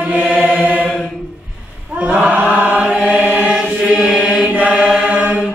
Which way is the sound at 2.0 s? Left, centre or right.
Right.